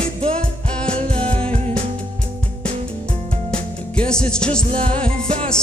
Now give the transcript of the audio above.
But I lied. I guess it's just life. I